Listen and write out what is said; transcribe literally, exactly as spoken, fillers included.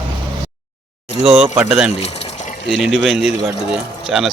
ఇదిగో పడ్డదండి, ఇది నిండిపోయింది, ఇది పడ్డది చాలా.